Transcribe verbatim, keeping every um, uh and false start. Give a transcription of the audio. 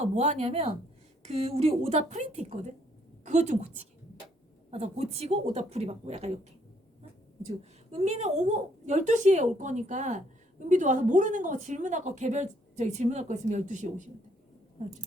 뭐 하냐면 그 우리 오답 프린트 있거든. 그것 좀 고치게. 맞아, 고치고 오답 풀이 받고 약간 이렇게. 그리고 은비는 오후 열두 시에 올 거니까 은비도 와서 모르는 거 질문할 거 개별 저기 질문할 거 있으면 열두 시에 오시면 돼. 그렇죠.